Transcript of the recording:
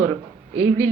Evliliği.